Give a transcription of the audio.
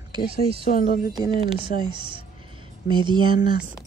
¿Qué size son? ¿Dónde tienen el size? Medianas.